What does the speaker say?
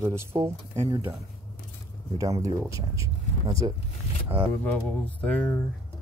That is full, and you're done. You're done with your oil change. That's it. Fluid levels there.